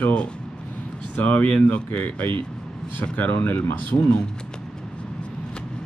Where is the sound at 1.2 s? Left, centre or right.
Left.